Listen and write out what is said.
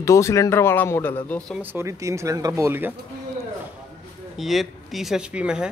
2 cylinder वाला model है दोस्तों, मैं सॉरी 3 सिलेंडर बोल गया। ये 30 HP में है।